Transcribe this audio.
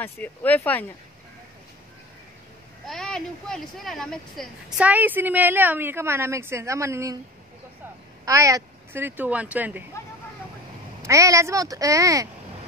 We fanya. Eh, ni ukweli, sio ina make sense. Saa hii si nimeelewa mimi kama ana make sense ama ni nini? Haya, 3 2 1 twende. Eh, lazima.